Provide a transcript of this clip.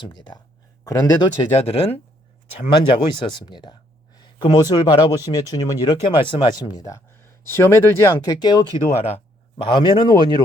그런데도 제자들은 잠만 자고 있었습니다. 그 모습을 바라보시며 주님은 이렇게 말씀하십니다. 시험에 들지 않게 깨어 기도하라. 마음에는 원이로.